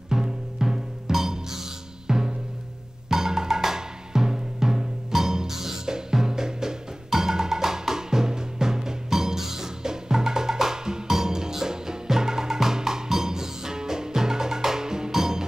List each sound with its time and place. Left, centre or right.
0.1 s music: centre
3.1 s drum: centre
6.2 s music: centre